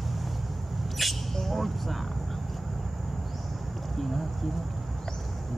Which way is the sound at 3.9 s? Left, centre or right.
Centre.